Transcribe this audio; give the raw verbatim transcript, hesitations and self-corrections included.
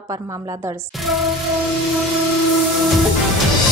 पर मामला दर्ज।